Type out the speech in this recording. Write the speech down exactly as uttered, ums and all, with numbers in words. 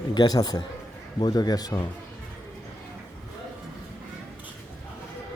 Gas আছে, বৈধ gas সহ।